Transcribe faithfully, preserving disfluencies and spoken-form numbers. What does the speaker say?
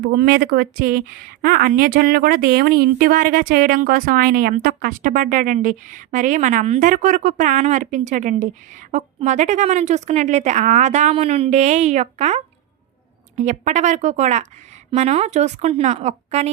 భూమి మీదకు వచ్చి అన్యజనులు కూడా దేవుని ఇంటివారుగా చేయడం కోసం ఆయన ఎంతో కష్టపడ్డాడండి. మరి మన అందరి కొరకు ప్రాణం అర్పించాడండి. మొదటగా మనం చూసుకున్నట్లయితే ఆదాము నుండే ఈ యొక్క ఎప్పటి వరకు కూడా మనం చూసుకుంటున్నాం ఒక్కని.